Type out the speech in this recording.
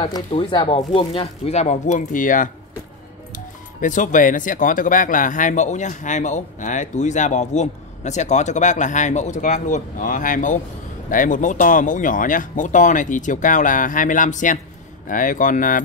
Cái túi da bò vuông nhá, túi da bò vuông thì bên shop về nó sẽ có cho các bác là hai mẫu nhá, hai mẫu. Đấy, túi da bò vuông nó sẽ có cho các bác là hai mẫu cho các bác luôn. Đó, hai mẫu. Đấy, một mẫu to, mẫu nhỏ nhá. Mẫu to này thì chiều cao là 25 cm. Đấy, còn.